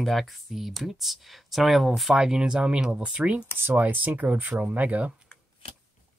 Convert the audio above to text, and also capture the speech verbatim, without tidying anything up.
Back the boots. So now we have level five Unizombie and level three. So I synchroed for Omega.